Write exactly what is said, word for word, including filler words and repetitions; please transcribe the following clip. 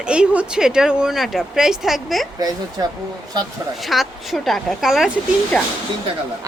এই হচ্ছে এটার ওড়নাটা। প্রাইস থাকবে? প্রাইস হচ্ছে আপু সাতশো টাকা। সাতশো টাকা। কালার আছে তিনটা। তিনটা কালার।